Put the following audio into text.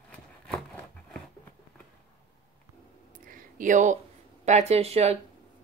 Yo, Battleshark.